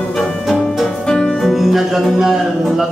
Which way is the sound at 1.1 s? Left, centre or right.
Centre.